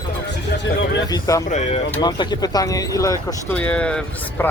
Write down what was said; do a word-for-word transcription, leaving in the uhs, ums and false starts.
Witam. Mam takie pytanie, ile kosztuje spray?